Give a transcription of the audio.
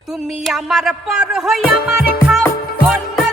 তুমি আমার পর হই আমার খাও। অন্য।